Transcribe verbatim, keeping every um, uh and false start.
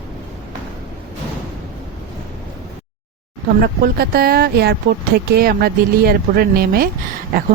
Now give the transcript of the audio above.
তো আমরা কলকাতা এয়ারপোর্ট থেকে আমরা দিল্লি এয়ারপোর্টে নেমে এখন।